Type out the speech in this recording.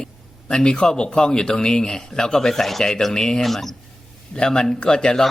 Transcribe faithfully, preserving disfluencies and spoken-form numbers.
มันมีข้อบกพร่องอยู่ตรงนี้ไงเราก็ไปใส่ใจตรงนี้ให้มัน แล้วมันก็จะ